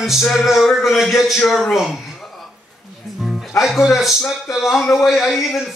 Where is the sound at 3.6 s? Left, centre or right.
Centre.